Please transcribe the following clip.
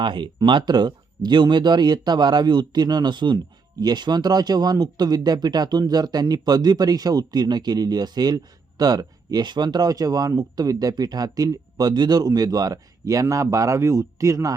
आहे. मात्र जे उमेदवार इयत्ता 12वी उत्तीर्ण नसून यशवंतराव चव्हाण मुक्त विद्यापीठातून जर त्यांनी पदवी परीक्षा उत्तीर्ण केलेली असेल, तर यशवंतराव चव्हाण मुक्त विद्यापीठातील पदवीधर उमेदवार यांना 12वी उत्तीर्ण.